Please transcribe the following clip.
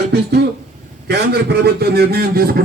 కల్పిస్తూ కేంద్ర ప్రభుత్వం నిర్ణయం తీసుకుంటుంది.